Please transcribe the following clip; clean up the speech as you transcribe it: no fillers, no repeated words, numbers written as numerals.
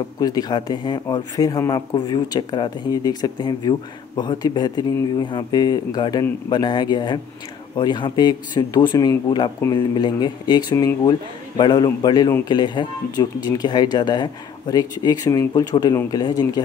सब कुछ दिखाते हैं और फिर हम आपको व्यू चेक कराते हैं। ये देख सकते हैं व्यू, बहुत ही बेहतरीन व्यू यहाँ पे गार्डन बनाया गया है। और यहाँ पे दो स्विमिंग पूल आपको मिलेंगे। एक स्विमिंग पूल बड़े लोगों के लिए है जो जिनकी हाइट ज़्यादा है, और एक स्विमिंग पूल छोटे लोगों के लिए है जिनकी।